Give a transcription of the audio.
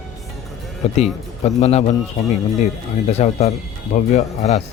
प्रति पद्मनाभन स्वामी मंदिर आणि दशावतार भव्य आरास.